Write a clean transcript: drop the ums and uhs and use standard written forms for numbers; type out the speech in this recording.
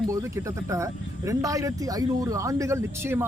போது கிட்டத்தட்ட 2500 ஆண்டுகள் நிச்சயமாக.